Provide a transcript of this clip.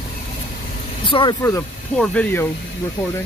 Sorry for the poor video recording.